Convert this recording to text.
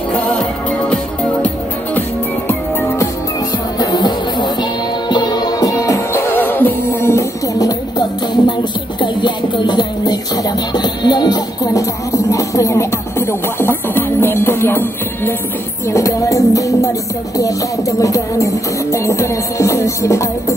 네맘 내게 물고 도망칠 거야 고양이처럼. 넌 자꾸 안달이 날 거야. 내 앞으로 와 어서 화내보렴. 내 섹시한 걸음 네 머릿속에 발동을 거는 은근한 스킨십 얼굴.